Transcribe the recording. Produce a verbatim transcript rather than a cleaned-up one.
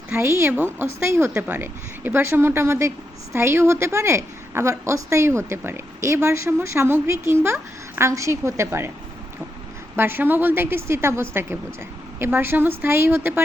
স্থায়ী এবং অস্থায়ী হতে পারে। এই ভারসাম্যটা আমাদের স্থায়ীও হতে পারে, আবার অস্থায়ী হতে পারে। এই ভারসাম্য সামগ্রিক কিংবা আংশিক হতে পারে। ভারসাম্য বলতে একটি স্থিতাবস্থাকে বোঝায়। এই ভারসাম্য স্থায়ী হতে পারে।